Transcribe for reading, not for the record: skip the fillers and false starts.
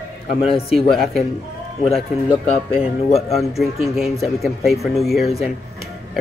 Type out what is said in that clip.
I'm gonna see what I can look up and what on drinking games that we can play for New Year's and.